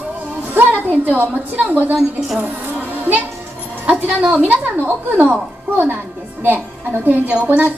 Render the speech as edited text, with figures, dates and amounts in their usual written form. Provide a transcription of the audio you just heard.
福原店長はもちろんご存知でしょうね。あちらの皆さんの奥のコーナーにですね、展示を行っ